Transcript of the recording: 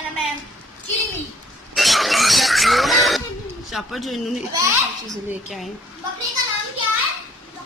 Shopper जो इन्होंने इतनी सारी चीज़ें लेके आए। बकरी का नाम क्या है?